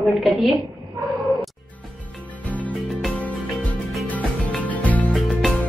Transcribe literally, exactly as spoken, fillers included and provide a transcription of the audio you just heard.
Comment करिए।